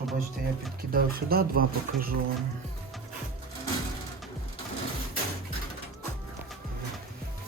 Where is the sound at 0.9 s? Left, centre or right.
Right.